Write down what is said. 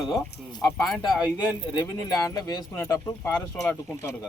ఆ పాయింట్ ఇదే రెవెన్యూ ల్యాండ్లో వేసుకునేటప్పుడు ఫారెస్ట్ వాళ్ళు అడ్డుకుంటారు కదా.